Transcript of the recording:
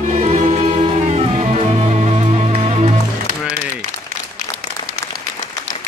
Hooray.